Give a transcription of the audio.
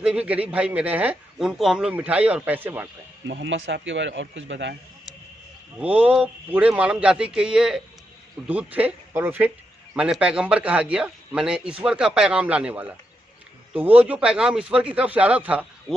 जितने भी गरीब भाई मेरे हैं उनको हम लोग मिठाई और पैसे बांट रहे हैं। मोहम्मद साहब के बारे और कुछ बताएं। वो पूरे मानव जाति के ये दूत थे, प्रोफेट, मैंने पैगंबर कहा गया, मैंने ईश्वर का पैगाम लाने वाला। तो वो जो पैगाम ईश्वर की तरफ से आता था वो।